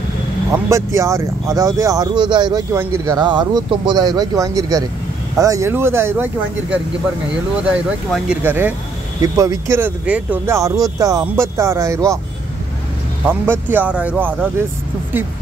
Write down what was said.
56, அதாவது 60,000 ரூபாய்க்கு வாங்கியிருக்காரா? 69,000 ரூபாய்க்கு வாங்கியிருக்காரு. அதாவது 70,000 ரூபாய்க்கு வாங்கியிருக்காரு. இங்கே பாருங்கள், 70,000 ரூபாய்க்கு வாங்கியிருக்காரு. இப்போ விற்கிறது ரேட்டு வந்து 56,000 ரூபா, 56,000 ரூபா, அதாவது 50.